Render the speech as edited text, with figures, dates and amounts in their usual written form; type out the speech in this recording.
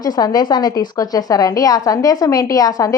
సందేశాన్ని తీసుకొచ్చేసారండి. ఆ సందేశం ఏంటి, ఆ సందేశం